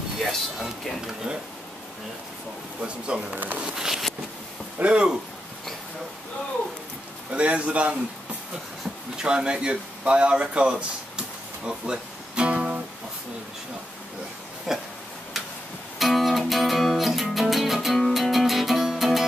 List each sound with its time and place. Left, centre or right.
0.3 s speech: centre
2.8 s speech: centre
3.3 s speech: right
3.6 s speech: centre
7.2 s a man's voice: right
8.8 s a sound: centre
14.7 s a sound: centre
16.0 s music: centre